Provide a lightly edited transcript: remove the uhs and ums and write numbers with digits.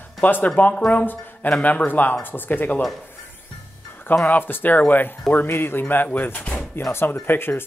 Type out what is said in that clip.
Plus their bunk rooms and a member's lounge. Let's go take a look. Coming off the stairway, we're immediately met with, some of the pictures.